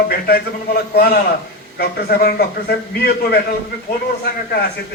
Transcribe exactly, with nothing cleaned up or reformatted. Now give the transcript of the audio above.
भेटायचं म्हणून मला कॉल आला डॉक्टर साहेबांना, डॉक्टर साहेब, मी येतो भेटायला, तुम्ही फोनवर सांगा काय असेल ते.